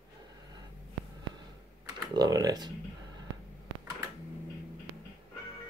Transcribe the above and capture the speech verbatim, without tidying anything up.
Loving it.